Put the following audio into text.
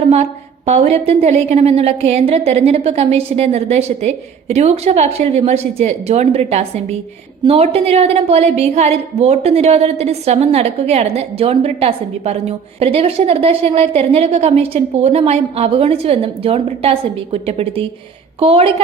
മാർ പൗരത്വം തെളിയിക്കണമെന്നുള്ള കേന്ദ്ര തെരഞ്ഞെടുപ്പ് കമ്മീഷന്റെ നിർദ്ദേശത്തെ രൂക്ഷഭാഷയിൽ വിമർശിച്ച് ജോൺ ബ്രിട്ടാസ് MP. Not നിരോധനം പോലെ ബീഹാറിൽ വോട്ട് നിരോധനത്തിന് ശ്രമം നടക്കുകയാണെന്ന് ജോൺ ബ്രിട്ടാസ് MP പറഞ്ഞു. പ്രതിപക്ഷ നിർദ്ദേശങ്ങളെ തെരഞ്ഞെടുപ്പ് കമ്മീഷൻ പൂർണ്ണമായും അവഗണിച്ചുവെന്നും ജോൺ ബ്രിട്ടാസ് MP കുറ്റപ്പെടുത്തി.